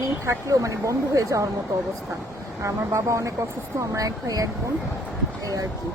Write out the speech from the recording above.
থাকলেও মানে বন্ধ হয়ে যাওয়ার মতো অবস্থা। আর আমার বাবা অনেক অসুস্থ, আমরা এক ভাই এক বোন, এই আর কি।